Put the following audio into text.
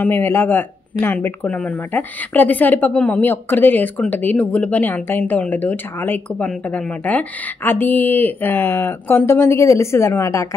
మేము ఎలాగ నానబెట్టుకున్నాం అనమాట. ప్రతిసారి పాపం మమ్మీ ఒక్కరిదే చేసుకుంటుంది. నువ్వుల పని అంత ఇంత ఉండదు, చాలా ఎక్కువ పని ఉంటుంది అనమాట. అది కొంతమందికే తెలుస్తుంది అనమాట.